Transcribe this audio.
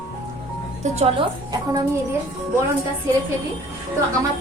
তো চলো এখন আমি এদের বরণটা সেরে ফেলি। তো আমার।